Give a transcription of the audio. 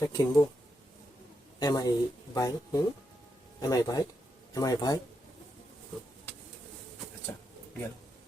কিনবো? Am I buy? Am I buy? Am I buy? আচ্ছা, গেল।